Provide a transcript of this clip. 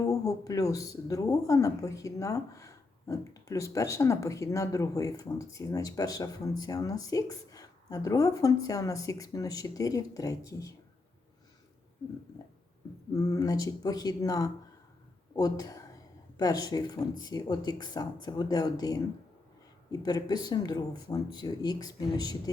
Другу плюс друга на похідна, плюс перша на похідна другої функції. Значить, перша функція у нас х, а друга функція у нас х мінус 4 в третій. Значить, похідна от першої функції, от х, це буде 1. І переписуємо другу функцію х мінус 4.